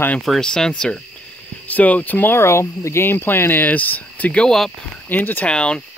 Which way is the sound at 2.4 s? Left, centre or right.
Left.